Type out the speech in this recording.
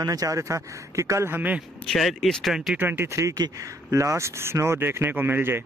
चाह रहा था कि कल हमें शायद इस 2023 की लास्ट स्नो देखने को मिल जाए।